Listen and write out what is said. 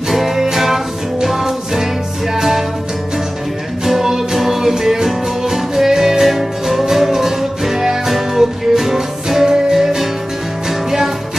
E a sua ausência é todo meu tormento. Quero que você me